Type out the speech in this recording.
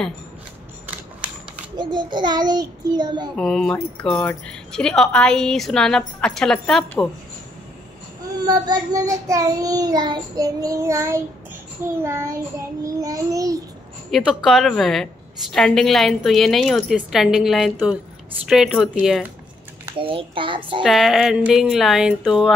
Oh my God, Shri अ आ ई सुनाना अच्छा लगता है आपको? ये तो कर्व है, स्टैंडिंग लाइन तो ये नहीं होती, स्टैंडिंग लाइन तो स्ट्रेट होती है। स्टैंडिंग लाइन तो।